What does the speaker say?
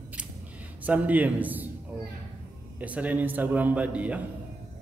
Some DMs of a certain Instagram buddy, yeah?